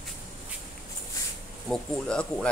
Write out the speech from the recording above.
Một cụ nữa, cụ này.